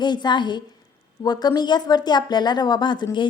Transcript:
घ्यायचा आहे व कमी गॅसवरती आपल्याला रवा भाजून घ्यायचा.